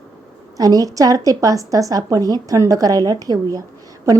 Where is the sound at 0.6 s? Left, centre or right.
Right.